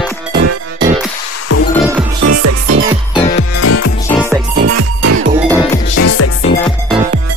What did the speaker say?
Ooh, she's sexy. She's sexy. Ooh, she's sexy.